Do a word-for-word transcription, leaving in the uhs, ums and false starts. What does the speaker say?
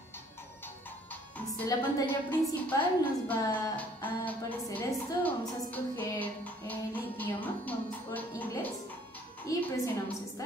Esta es la pantalla principal, nos va a aparecer esto. Vamos a escoger el idioma, vamos por inglés y presionamos Start.